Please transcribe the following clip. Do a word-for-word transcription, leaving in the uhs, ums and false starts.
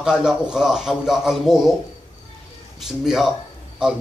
مقالة أخرى حول المورو، مسميها.